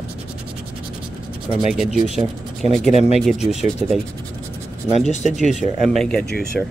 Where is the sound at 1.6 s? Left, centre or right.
Centre.